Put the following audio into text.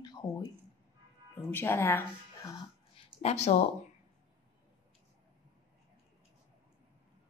Khối. Đúng chưa nào? Đó. Đáp số.